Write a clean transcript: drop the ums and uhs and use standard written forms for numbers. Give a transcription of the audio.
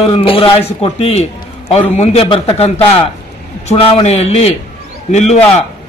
ಅವರು 100 ಆಯುಸು ಕೊಟ್ಟು ಅವರು ಮುಂದೆ ಬರ್ತಕ್ಕಂಥ ಚುನಾವಣೆಯಲ್ಲಿ ನಿಲ್ಲುವ.